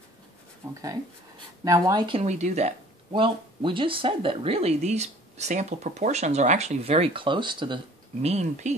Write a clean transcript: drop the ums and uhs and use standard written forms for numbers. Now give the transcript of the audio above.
Okay. Now, why can we do that? Well, we just said that really these sample proportions are actually very close to the mean P.